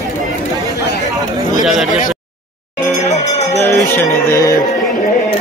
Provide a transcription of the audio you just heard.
पूजा करके। जय शनिदेव।